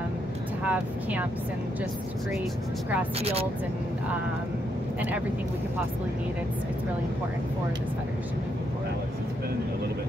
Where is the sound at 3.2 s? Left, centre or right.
Right.